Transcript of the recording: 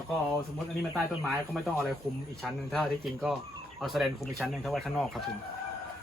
ก็เอาสมมติอันนี้มันใต้ต้นไม้ก็ไม่ต้องเอาอะไรคลุมอีกชั้นหนึ่งถ้าที่จริงก็เอาสแลนคลุมอีกชั้นหนึ่งถ้าไว้ข้างนอกครับผม